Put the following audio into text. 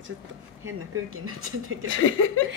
ちょっと変な空気になっちゃったけど。